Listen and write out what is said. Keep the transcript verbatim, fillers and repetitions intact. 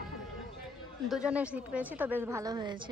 দুজনের সিট পেয়েছি তো বেশ ভালো হয়েছে।